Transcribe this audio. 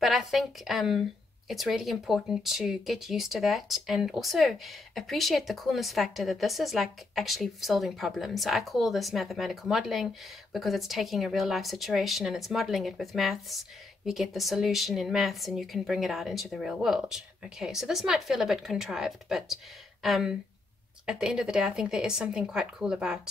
But I think it's really important to get used to that and also appreciate the coolness factor that this is like actually solving problems. So I call this mathematical modeling because it's taking a real life situation and it's modeling it with maths. You get the solution in maths and you can bring it out into the real world. Okay, so this might feel a bit contrived, but at the end of the day, I think there is something quite cool about